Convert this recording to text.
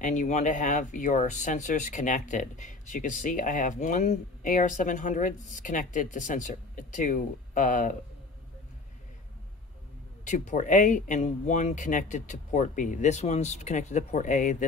And you want to have your sensors connected. So you can see I have one AR700 connected to sensor to port A and one connected to port B. This one's connected to port A,